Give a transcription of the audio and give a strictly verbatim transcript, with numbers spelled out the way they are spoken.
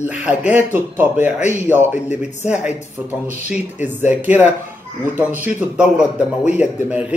الحاجات الطبيعية اللي بتساعد في تنشيط الذاكرة وتنشيط الدورة الدموية الدماغية.